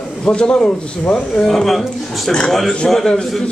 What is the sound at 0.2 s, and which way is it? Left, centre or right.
Speech, left.